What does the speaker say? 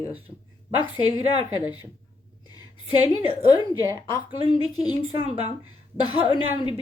Bak sevgili arkadaşım, senin önce aklındaki insandan daha önemli bir